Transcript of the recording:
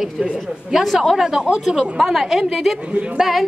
Gerektiriyor. Yasa orada oturup bana emredip ben